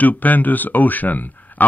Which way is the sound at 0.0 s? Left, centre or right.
Left.